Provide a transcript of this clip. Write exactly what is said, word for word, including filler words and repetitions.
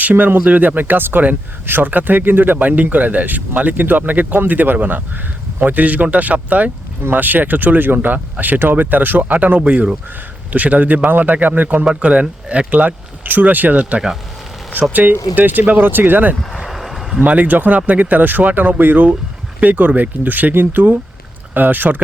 সীমার মধ্যে যদি আপনি কাজ করেন, সরকার থেকে কিন্তু এটা বাইন্ডিং করে দেয়, মালিক কিন্তু আপনাকে কম দিতে পারবে না। পঁয়ত্রিশ ঘন্টা সপ্তাহে, মাসে একশো চল্লিশ ঘন্টা, আর সেটা হবে তেরোশো আটানব্বই ইউরো। তো সেটা যদি বাংলা টাকা আপনি কনভার্ট করেন, এক লাখ চুরাশি হাজার টাকা। সবচেয়ে ইন্টারেস্টিং ব্যাপার হচ্ছে কি জানেন, মালিক যখন আপনাকে তেরোশো আটানব্বই ইউরো পে করবে, কিন্তু সে কিন্তু সরকার।